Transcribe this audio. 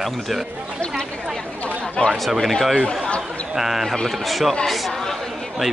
I'm going to do it. Alright, so we're going to go and have a look at the shops. Maybe.